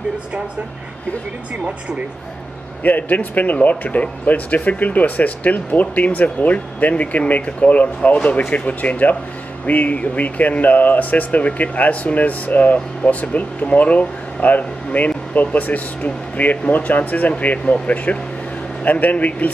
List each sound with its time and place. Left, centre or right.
2.8 s speech: left